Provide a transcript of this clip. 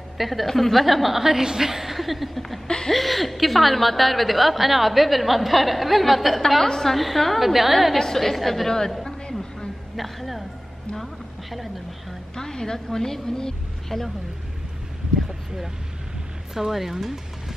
تاخذ قصص بلا ما اعرف. كيف على المطار بدي اوقف أنا على باب المطار قبل ما تقطع الشنطة، بدي أنا شو اخذ براد من غير محل. لا خلص. لا ما حلو هذا المحل. تعي هيداك هونيك هونيك. حلو هون، ناخذ صورة. صور يعني.